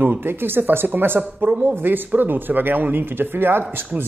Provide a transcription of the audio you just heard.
E aí o que você faz? Você começa a promover esse produto. Você vai ganhar um link de afiliado exclusivo.